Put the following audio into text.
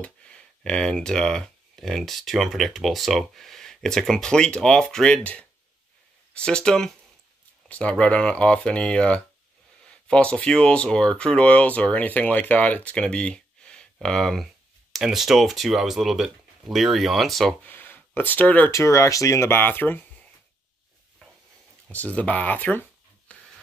And too unpredictable. So it's a complete off-grid system. It's not run off any fossil fuels or crude oils or anything like that. It's going to be, and the stove too, I was a little bit leery on. So let's start our tour actually in the bathroom. This is the bathroom.